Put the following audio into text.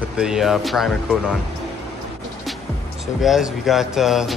Put the primer coat on. So guys, we got the